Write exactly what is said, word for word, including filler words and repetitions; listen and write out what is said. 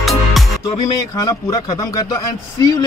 तो अभी मैं ये खाना पूरा खत्म करता हूँ and C U.